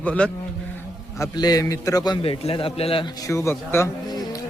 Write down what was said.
बोलत आपले मित्र पण भेटलेत आपल्याला, शिवभक्त.